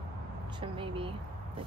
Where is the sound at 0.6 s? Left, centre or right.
Centre.